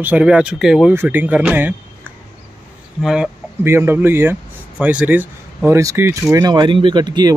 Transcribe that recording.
सर्वे आ चुके हैं, वो भी फिटिंग करने हैं। BMW ही है 5 सीरीज़, और इसकी चूहे ने वायरिंग भी कट की है।